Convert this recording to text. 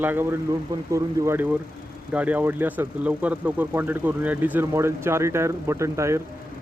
लाखापर्यंत लोन पण करून देऊ गाडीवर. गाडी आवडली असेल तर लवकरात लवकर कॉन्टॅक्ट करून या. डिझेल मॉडेल, चारही tyre button tyre.